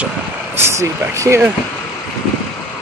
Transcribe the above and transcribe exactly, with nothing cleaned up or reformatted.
Let's see back here.